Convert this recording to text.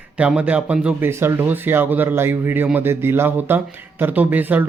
त्यामध्ये आपण जो बेसल डोस या अगोदर लाईव्ह व्हिडिओमध्ये दिला होता, तर तो बेसल